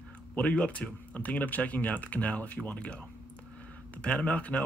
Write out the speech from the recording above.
What are you up to? I'm thinking of checking out the canal if you want to go. The Panama Canal.